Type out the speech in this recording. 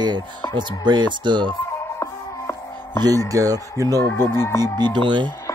On some bread stuff. Yeah, girl, you know what we be doing.